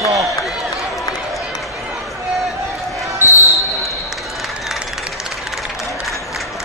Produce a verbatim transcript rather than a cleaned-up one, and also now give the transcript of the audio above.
Ball.